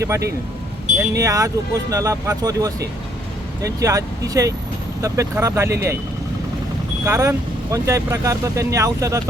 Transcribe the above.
पाटील यांनी आज उपोषणाला पाचवा दिवस आहे. त्यांची अतिशय तब्येत खराब झालेली आहे, कारण कोणत्याही प्रकारचं त्यांनी औषधाचा.